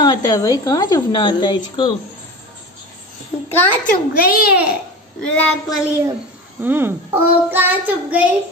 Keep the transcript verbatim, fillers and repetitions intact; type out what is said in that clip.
आता है भाई, कहाँ चुभना आता है इसको? कहाँ चुभ गई है ब्लैक वाली अब? हम्म। और कहाँ चुभ गई?